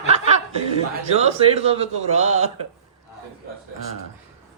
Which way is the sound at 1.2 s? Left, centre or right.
Centre.